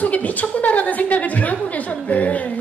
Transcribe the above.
속에 미쳤구나라는 생각을 지금 하고 계셨는데. 네.